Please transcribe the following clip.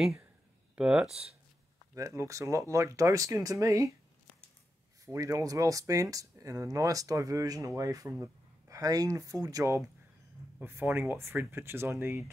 But that looks a lot like doeskin to me. $40 well spent, and a nice diversion away from the painful job of finding what thread pitches I need